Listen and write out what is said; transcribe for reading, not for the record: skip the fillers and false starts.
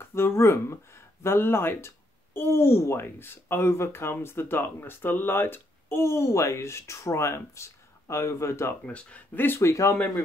The room, the light always overcomes the darkness. The light always triumphs over darkness. This week our memory